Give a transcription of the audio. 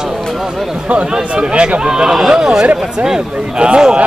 Tenía que apuntar a No, era pasar. No.